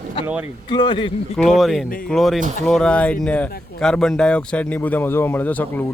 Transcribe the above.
Chlorine. Chlorine, fluoride ને carbon dioxide ની બધું જોવા મળે. જો સકલું.